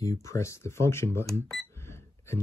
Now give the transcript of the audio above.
You press the function button and